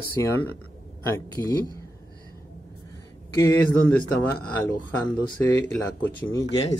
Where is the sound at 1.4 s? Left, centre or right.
Centre.